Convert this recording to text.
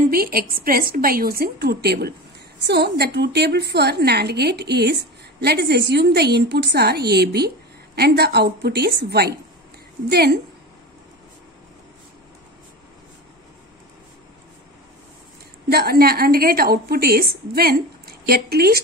Be expressed by using truth table. So the truth table for NAND gate is, let us assume the inputs are AB and the output is Y. Then the NAND gate output is when at least